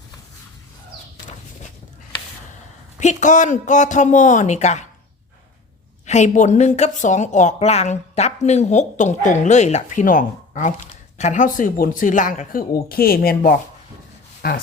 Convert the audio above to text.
พี่กรณ์กทมนี่กะ ให้บน1กับ2ออกลางจับ16ตรงๆเลยล่ะพี่น้อง เอาคันเฮาซื้อบนซื้อล่างก็คือโอเคแม่นบ่